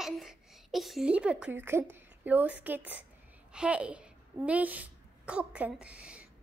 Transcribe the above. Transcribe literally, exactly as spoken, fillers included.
Ich liebe Küken. Los geht's. Hey, nicht gucken.